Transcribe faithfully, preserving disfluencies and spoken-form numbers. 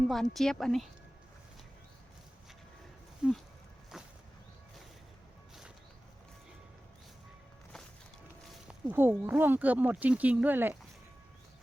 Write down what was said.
หวานเจี๊ยบอันนี้ อืม โอ้โหร่วงเกือบหมดจริง ๆ ด้วยแหละ